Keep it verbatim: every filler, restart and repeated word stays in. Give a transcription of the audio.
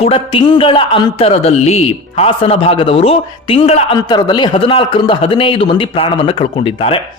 ಕೂಡ ತಿಂಗಳ ಅಂತರದಲ್ಲಿ ಹಾಸನ ಭಾಗದವರು ತಿಂಗಳ ಅಂತರದಲ್ಲಿ ಹದಿನಾಲ್ಕರಿಂದ ಹದಿನೈದು ಮಂದಿ ಪ್ರಾಣವನ್ನು ಕಳ್ಕೊಂಡಿದ್ದಾರೆ.